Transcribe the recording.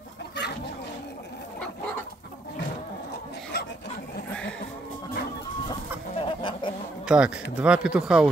Так, два петуха.